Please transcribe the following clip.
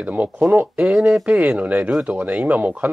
ども、この ANA Pay へのね、ルートがね、今もうかな